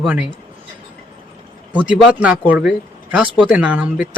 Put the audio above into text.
মানে প্রতিবাদ না করবে, রাজপথে না নামবে।